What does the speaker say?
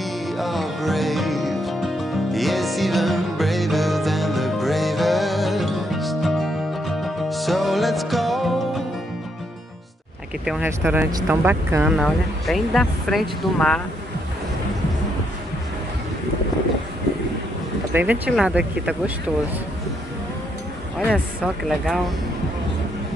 We are brave, yes, even braver than the bravest. So let's go. Aqui tem um restaurante tão bacana, olha, bem da frente do mar. Tá bem ventilado aqui, tá gostoso. Olha só que legal.